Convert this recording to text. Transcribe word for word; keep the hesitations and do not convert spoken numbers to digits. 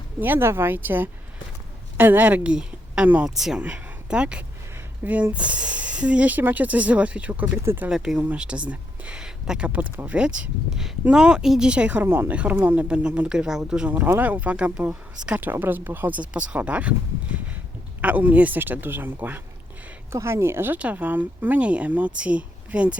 Nie dawajcie energii emocjom, tak? Więc jeśli macie coś załatwić u kobiety, to lepiej u mężczyzny. Taka podpowiedź. No i dzisiaj hormony. Hormony będą odgrywały dużą rolę. Uwaga, bo skacze obraz, bo chodzę po schodach. A u mnie jest jeszcze duża mgła. Kochani, życzę Wam mniej emocji, więcej.